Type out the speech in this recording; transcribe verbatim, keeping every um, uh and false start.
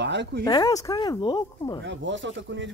Para com isso. É, os caras é louco, mano. Minha avó solta com linha de